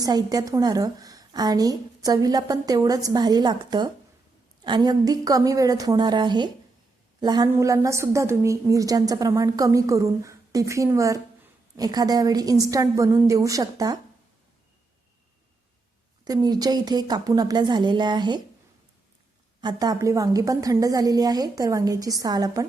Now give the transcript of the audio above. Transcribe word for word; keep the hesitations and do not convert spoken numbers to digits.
साहित्यात होणारं आणि चवीला पण तेवढंच भारी लागतं आणि अगदी कमी वेळेत होणार आहे. लहान मुलांनासुद्धा तुम्ही मिरच्यांचं प्रमाण कमी करून टिफिनवर एखाद्या वेळी इन्स्टंट बनवून देऊ शकता. तर मिरच्या इथे कापून आपल्या झालेल्या आहे. आता आपले वांगे पण थंड झालेले आहे, तर वांग्याची साल आपण.